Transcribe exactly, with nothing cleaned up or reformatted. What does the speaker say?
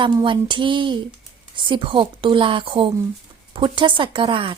จำวันที่ สิบหก ตุลาคม พุทธศักราช